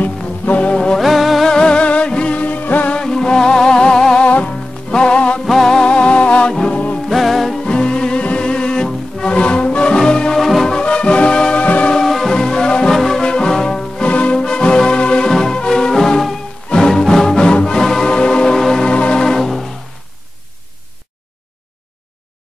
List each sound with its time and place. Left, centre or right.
0.5 s music: left
0.9 s music: centre
1.5 s music: centre; by 2.9 s left
2.9 s music: centre
4.3 s music: left
5.4 s music: centre
5.9 s music: left
7.1 s music: centre
7.7 s music: centre
10.3 s music: centre
10.8 s music: centre
11.9 s music: centre